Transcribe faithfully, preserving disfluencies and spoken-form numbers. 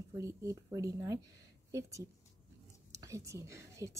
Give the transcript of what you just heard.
forty-eight, forty-nine, fifty, fifteen, fifty.